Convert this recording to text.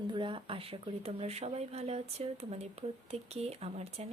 বন্ধুরা, আশা করি তোমরা সবাই ভালো আছো। তোমাদের প্রত্যেককে আমার চ্যানেল।